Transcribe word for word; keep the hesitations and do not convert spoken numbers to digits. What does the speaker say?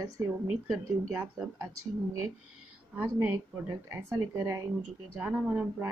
कैसे उम्मीद करती हूँ कि आप सब अच्छे होंगे। आज मैं एक प्रोडक्ट ऐसा लेकर आई हूँ जो कि जाना माना ब्रांड।